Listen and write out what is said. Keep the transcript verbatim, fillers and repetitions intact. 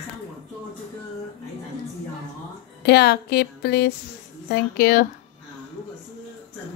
Yeah, keep please. Thank you.